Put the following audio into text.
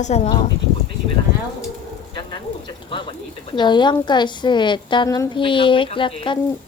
เสร็จแล้ว โชคดีที่คุณไม่มีเวลา ดังนั้นผมจะถือว่าวันนี้เป็นวัน เหลือย่างไก่เสร็จตามน้ำพริกแล้วก็